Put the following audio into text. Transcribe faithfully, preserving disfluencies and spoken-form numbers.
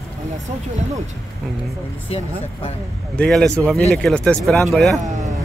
A las ocho de la noche. Uh-huh. Dígale a su familia que lo está esperando allá.